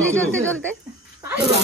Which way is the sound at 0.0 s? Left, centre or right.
Centre.